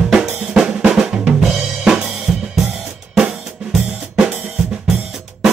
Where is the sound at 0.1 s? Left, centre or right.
Centre.